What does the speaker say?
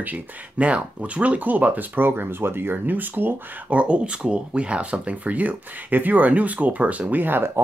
Now, what's really cool about this program is whether you're new school or old school, we have something for you. If you're a new school person, we have it all.